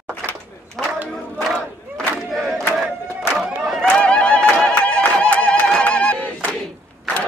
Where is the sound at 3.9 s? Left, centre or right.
Centre.